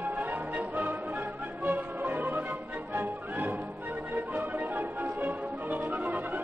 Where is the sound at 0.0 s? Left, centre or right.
Right.